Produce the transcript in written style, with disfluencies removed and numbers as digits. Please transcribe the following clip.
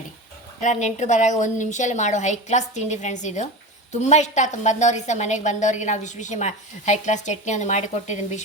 ನೆಂಟರು ಬರಾಗ ಒಂದು ನಿಮಿಷದಲ್ಲಿ ಮಾಡೋ ಹೈ ಕ್ಲಾಸ್ ತಿಂಡಿ ಫ್ರೆಂಡ್ಸ್ ಇದು. ತುಂಬ ಇಷ್ಟ ಆಯ್ತು ಬಂದವ್ರಿಗೆ ಸಹ. ಮನೆಗೆ ಬಂದವರಿಗೆ ನಾವು ಬಿಸಿ ಬಿಸಿ ಹೈ ಕ್ಲಾಸ್ ಚಟ್ನಿ ಒಂದು ಮಾಡಿ ಕೊಟ್ಟಿದ್ದೀನಿ ಬಿಸಿ.